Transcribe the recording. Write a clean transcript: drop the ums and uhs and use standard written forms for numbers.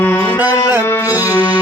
कुंडल की।